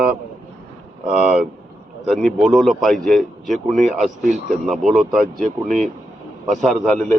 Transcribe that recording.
त्यांनी बोलवलं पाहिजे. जे कोणी असतील त्यांना बोलवतात, जे कोणी पसार झालेले.